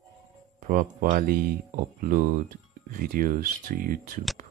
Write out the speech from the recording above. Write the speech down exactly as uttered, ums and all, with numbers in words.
properly upload videos to YouTube.